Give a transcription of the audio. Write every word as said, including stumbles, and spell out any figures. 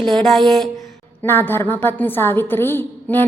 లేడాయే. నా ధర్మపత్ని సావిత్రి, నేను.